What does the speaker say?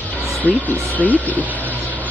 Sleepy, sleepy.